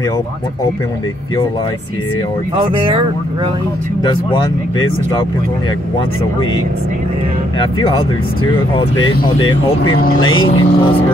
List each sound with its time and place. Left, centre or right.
2.5 s speech: centre
4.0 s speech: centre
8.7 s speech: centre
10.3 s speech: centre